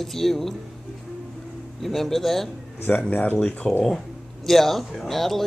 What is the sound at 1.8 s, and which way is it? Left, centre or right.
Speech, centre.